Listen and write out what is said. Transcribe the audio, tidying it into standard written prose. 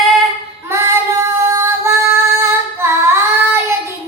ಮನೋವಾಕಾಯದಿಂದ.